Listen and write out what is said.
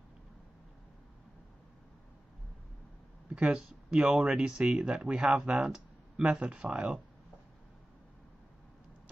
Because you already see that we have that method file.